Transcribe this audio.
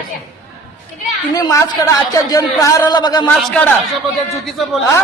तुम्ही मास्क काढा. आजच्या जनप्रहाराला बघा, मास्क काढा. अशाबद्दल चुकीचं बोलला. हा?